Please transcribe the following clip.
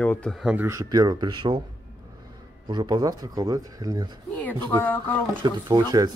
Вот Андрюша первый пришел. Уже позавтракал, да, или нет? Нет, только коробочку. Что тут получается?